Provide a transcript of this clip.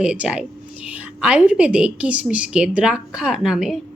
যায়। আয়ুর্বেদে কিশমিশকে দ্রাক্ষা নামে।